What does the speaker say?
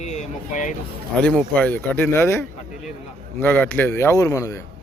35. అది 35. కట్టింది అది? ఇంకా కట్టలేదు. యా ఊరు మనది?